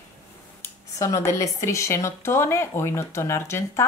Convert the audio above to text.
Sono delle strisce in ottone o in ottone argentato.